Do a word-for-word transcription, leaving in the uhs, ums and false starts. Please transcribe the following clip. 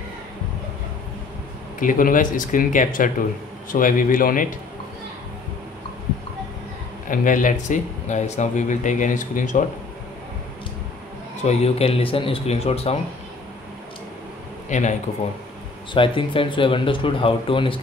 Click on guys screen capture tool. So we will on it, and guys let's see guys, now we will take any screenshot. So you can listen screenshot sound in iQOO phone. So I think friends you have understood how to on.